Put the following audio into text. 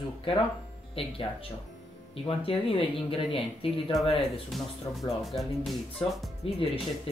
Zucchero e ghiaccio. I quantitativi degli ingredienti li troverete sul nostro blog all'indirizzo videoricette.